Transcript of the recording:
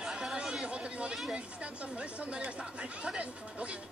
新しいホテルにもできて一段と楽しそうになりました。さて、ドキッ。